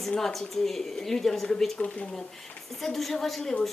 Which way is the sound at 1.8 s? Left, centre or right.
Centre.